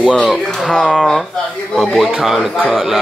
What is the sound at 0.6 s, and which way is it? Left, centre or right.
A man's voice, centre.